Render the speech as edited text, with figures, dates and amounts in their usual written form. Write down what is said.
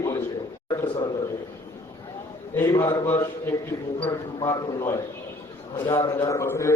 বলেছে। এই ভারতবর্ষ একটি ভূখণ্ড মাত্র নয়, হাজার হাজার বছরের।